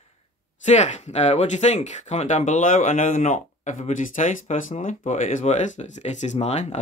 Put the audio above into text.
So yeah, what do you think? Comment down below. I know they're not everybody's taste personally, but it is what it is. It is mine.